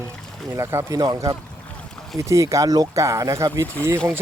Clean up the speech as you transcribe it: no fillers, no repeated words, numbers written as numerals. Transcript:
นี่แหละครับพี่น้องครับ วิธีการลกกานะครับ วิถีของ